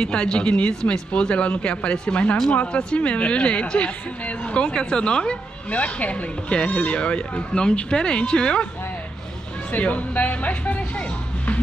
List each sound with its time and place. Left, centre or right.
0.0 s speech: centre
5.7 s speech: left
9.7 s music: left